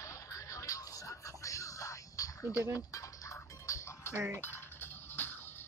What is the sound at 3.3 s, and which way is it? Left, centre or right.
Music, left.